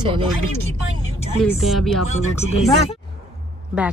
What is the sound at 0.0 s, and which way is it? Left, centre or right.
Speech, centre.